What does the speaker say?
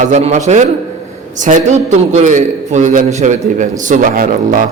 1000 মাসের চাইতে উত্তম করে প্রতিদান হিসেবে দিবেন। সুবহানাল্লাহ।